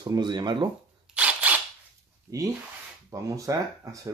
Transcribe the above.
Formas de llamarlo. Y vamos a hacer.